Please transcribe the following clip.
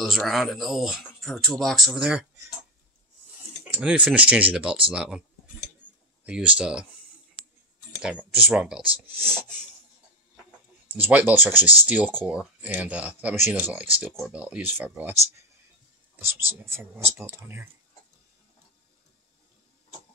Those around in the old toolbox over there. I need to finish changing the belts on that one. I used just wrong belts. These white belts are actually steel core, and that machine doesn't like steel core belt. I use fiberglass. This one's a fiberglass belt down here.